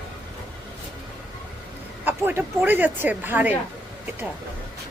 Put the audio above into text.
আপু, এটা পড়ে যাচ্ছে ভারে এটা।